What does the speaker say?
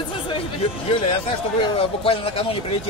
Юлия, я знаю, что вы буквально накануне прилетели.